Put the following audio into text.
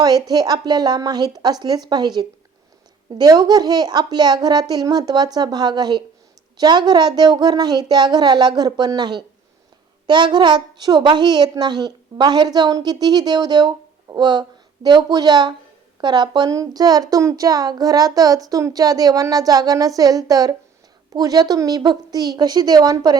हे आपल्याला माहीत असलेच पाहिजेत. देवघर हे आपल्या घरातील महत्त्वाचा भाग आहे. ज्या घरात देवघर नाही त्या घराला घरपण नाही, त्या घरात शोभाही येत नाही. बाहेर जाऊन कितीही देव देव व देवपूजा करा, पण जर तुमच्या घरातच तुमच्या देवांना जागा नसेल तर पूजा तुम्ही भक्ती कशी देवांपर्यंत.